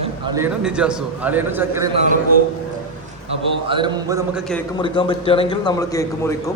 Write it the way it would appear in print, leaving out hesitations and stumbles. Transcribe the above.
അളിയനും നിജാസും, അളിയനും ചക്കരയും നാളെ പോകും. അപ്പോൾ അതിനു മുമ്പ് നമുക്ക് കേക്ക് മുറിക്കാൻ പറ്റുകയാണെങ്കിൽ നമ്മൾ കേക്ക് മുറിക്കും.